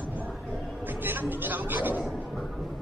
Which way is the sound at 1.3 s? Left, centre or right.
Right.